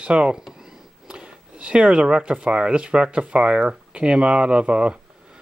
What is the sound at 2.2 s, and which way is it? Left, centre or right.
Speech, right.